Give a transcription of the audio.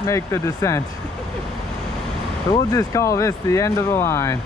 Make the descent. So we'll just call this the end of the line.